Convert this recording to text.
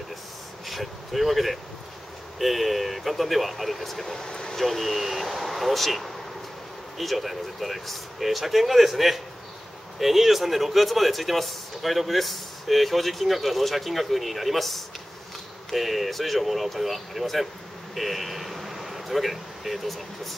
です。はい、というわけで、簡単ではあるんですけど、非常に楽しいいい状態の ZRX、車検がですね、23年6月までついてます。お買い得です。表示金額が納車金額になります。それ以上もらうお金はありません。というわけで、どうぞ一つ。